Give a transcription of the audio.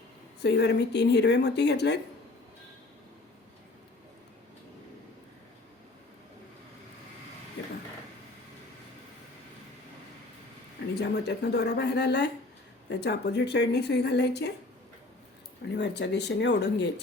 सुईवर मी 3 हिरवे मोती घेतलेत. हे पहा, आणि ज्या मोत्यातनं दोरा बाहेर आलाय त्याच्या अपोजिट साईडने सुई घालायची आणि वरच्या दिशेने ओढून घ्यायची.